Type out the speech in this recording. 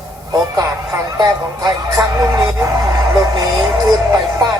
โอกาสทางแต้มของไทยอีกครั้งลูกนี้ขึ้นไปฟาด